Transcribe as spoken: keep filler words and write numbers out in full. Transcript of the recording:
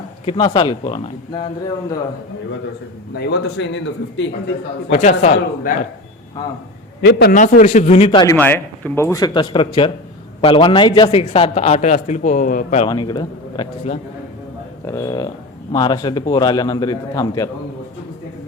कितना साल पुराना है? इतना ಅಂದ್ರೆ ಒಂದು ಐವತ್ತು ವರ್ಷ ಹಿಂದಿಂದು, ಫಿಫ್ಟಿ. पचास साल. ಬ್ಯಾಕ್, ಹಾ. हे पन्नास वर्ष जुनी तालीम आहे. तुम्ही बघू शकता स्ट्रक्चर. पहलवान नाही जास्त, एक सात आठ असतील पो पहलवान इकडं प्रॅक्टिसला. तर अं, महाराष्ट्रात पोरं आल्यानंतर इथं थांबतात.